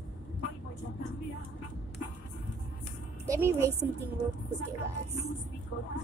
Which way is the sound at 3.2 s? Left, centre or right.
Centre.